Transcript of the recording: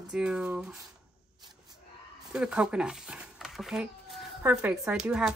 Do the coconut. Okay, perfect. So I do have